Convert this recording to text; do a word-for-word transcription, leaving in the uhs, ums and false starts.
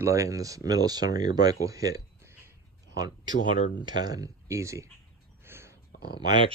Light in the middle of summer, your bike will hit two hundred and ten easy. Um, I actually